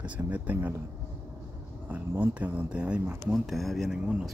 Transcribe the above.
Que se meten al monte, donde hay más monte, allá vienen unos.